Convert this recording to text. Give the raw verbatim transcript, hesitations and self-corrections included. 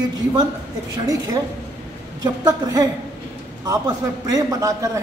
ये जीवन एक क्षणिक है, जब तक रहें आपस में प्रेम बनाकर रहें।